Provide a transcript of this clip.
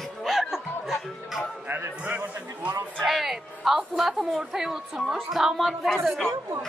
Evet, Abdullah tam ortaya oturmuş. Damatları da.